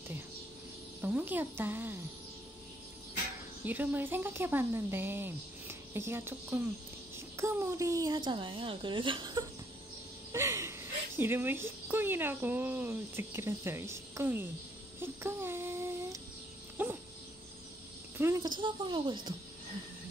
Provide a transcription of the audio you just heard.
어때요? 너무 귀엽다. 이름을 생각해봤는데 애기가 조금 희끄무리 하잖아요. 그래서 이름을 희꿍이라고 짓기로 했어요. 희꿍이. 희꿍아. 어머! 부르니까 쳐다보려고 했어.